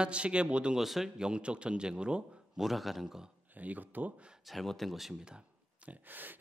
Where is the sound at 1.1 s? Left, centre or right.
Right.